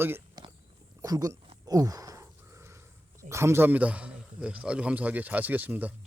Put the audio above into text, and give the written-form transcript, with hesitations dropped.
여기 굵은, 오우, 감사합니다. 네, 아주 감사하게 잘 쓰겠습니다.